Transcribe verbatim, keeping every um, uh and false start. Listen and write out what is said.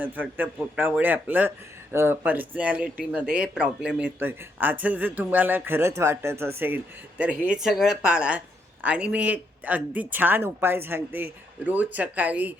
फक्त पोटामुळे आपलं पर्सनॅलिटीमध्ये प्रॉब्लेम येतो आहे. असं जर तुम्हाला खरंच वाटत असेल तर हे सगळं पाळा. आणि मी एक अगदी छान उपाय सांगते. रोज सकाळी.